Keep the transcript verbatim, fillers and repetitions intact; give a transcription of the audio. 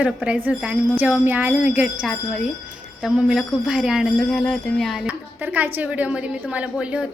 Surprise होता. आणि मग जेव्हा मी आले ना गेटच्या आतमध्ये, तर मम्मीला खूप भारी आनंद झाला होता मी आले. तर कालच्या व्हिडिओमध्ये मी तुम्हाला बोलले होते.